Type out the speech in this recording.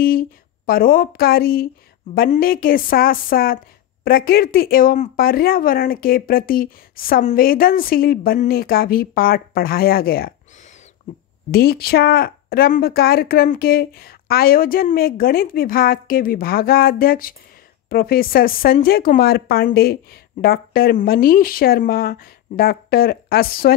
परोपकारी बनने के साथ साथ प्रकृति एवं पर्यावरण के प्रति संवेदनशील बनने का भी पाठ पढ़ाया गया। दीक्षारंभ कार्यक्रम के आयोजन में गणित विभाग के विभागाध्यक्ष professor Sanjay Kumar Pandey, doctor Manish Sharma, doctor Ashwani.